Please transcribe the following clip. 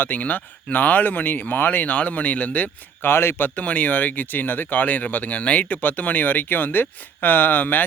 பார்த்தீங்கன்னா 4 மணி, மாலை 4 மணிலேருந்து காலை 10 மணி வரைக்கும், சின்னது காலைன்ற பார்த்துங்க, நைட்டு 10 மணி வரைக்கும் வந்து மேட்ச்.